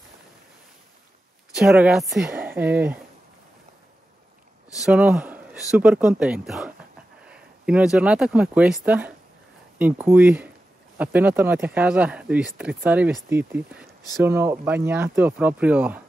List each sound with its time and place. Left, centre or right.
1.5 s speech: centre
4.8 s speech: centre